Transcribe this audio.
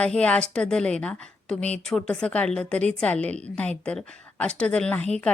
हे अष्टदल आहे ना, तुम्ही छोटंसं काढलं तरी चालेल, नाहीतर अष्टदल नाही.